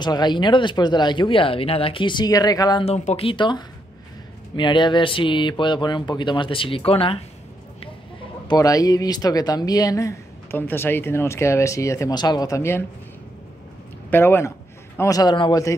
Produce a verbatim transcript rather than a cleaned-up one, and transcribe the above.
Al gallinero después de la lluvia. Mirad, aquí sigue recalando un poquito. Miraré a ver si puedo poner un poquito más de silicona. Por ahí he visto que también. Entonces ahí tendremos que ver si hacemos algo también. Pero bueno, vamos a dar una vuelta.